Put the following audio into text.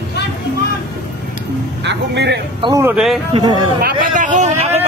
Aku mirip telu lho, Dek. Papat aku.